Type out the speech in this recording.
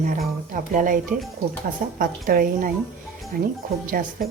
आहोत. आपल्याला इथे खूप असा पातळही नाही आणि खूप जास्त.